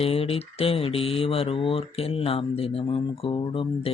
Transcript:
தேடித் தேடி வருவோர்க்கெல்லாம் தினமும் கூடும்.